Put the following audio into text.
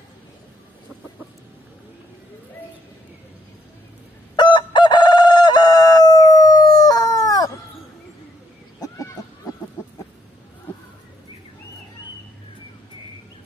(no speech)